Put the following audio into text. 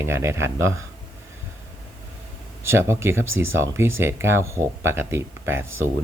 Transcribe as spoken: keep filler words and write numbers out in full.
งานได้ทันเนาะ เฉพาะกิจครับ สี่สิบสอง พิเศษ เก้าสิบหก ปกติ แปดสิบ